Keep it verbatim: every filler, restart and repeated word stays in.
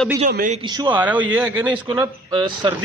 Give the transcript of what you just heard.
अभी जो हमें एक इशू आ रहा है, वो ये है कि ना इसको ना सर्दी।